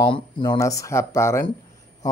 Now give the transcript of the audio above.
Known as heparin.